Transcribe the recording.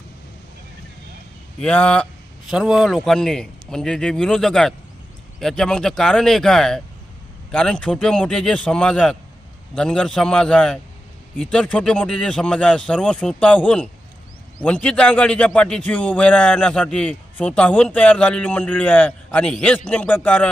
या सर्व लोकांनी, म्हणजे जे विरोधक आहेत, याच्यामागचं कारण एक आहे, कारण छोटे मोठे जे समाज आहेत, धनगर समाज आहे, इतर छोटे मोठे जे समाज आहेत, सर्व स्वतःहून वंचित आघाडीच्या पाठीशी उभे राहण्यासाठी स्वतःहून तयार झालेली मंडळी आहे आणि हेच नेमकं कारण.